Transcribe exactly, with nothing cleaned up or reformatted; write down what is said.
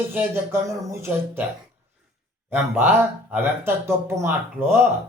చేసేది కన్నులు మూసేస్తే. ఏం బా, అవంతా తప్పు మాటలు.